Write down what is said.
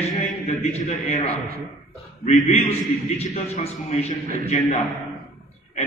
The digital era reveals the digital transformation agenda.